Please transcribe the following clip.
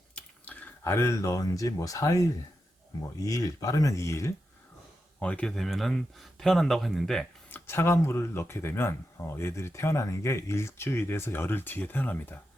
알을 넣은 지 뭐 4일, 뭐 2일, 빠르면 2일 이렇게 되면은 태어난다고 했는데, 차가운 물을 넣게 되면 얘들이 태어나는 게 일주일에서 열흘 뒤에 태어납니다.